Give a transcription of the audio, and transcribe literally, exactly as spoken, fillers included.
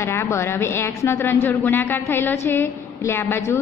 બરાબર. હવે એક્સનો ત્રણ જોડ ગુણાકાર થયેલો છે, એટલે આ બાજુ.